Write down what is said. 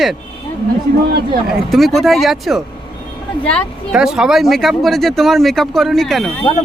তুমি কোথায় যাচ্ছ? তা সবাই মেকআপ করেছে, তোমার মেকআপ করোনি কেন?